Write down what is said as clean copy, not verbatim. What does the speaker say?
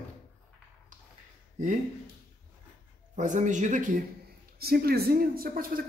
E faz a medida aqui. Simplesinha, você pode fazer.